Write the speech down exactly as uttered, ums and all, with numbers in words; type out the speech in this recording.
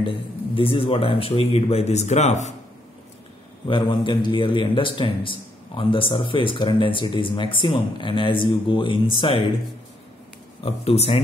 This is what I am showing it by this graph, where one can clearly understand on the surface current density is maximum, and as you go inside up to center.